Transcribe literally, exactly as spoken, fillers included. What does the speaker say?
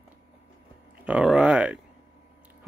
All right.